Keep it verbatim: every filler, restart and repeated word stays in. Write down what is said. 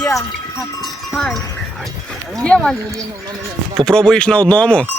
Є малі. Попробуєш на одному?